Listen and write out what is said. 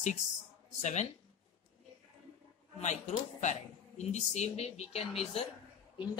67 microfarad. In the same way, we can measure.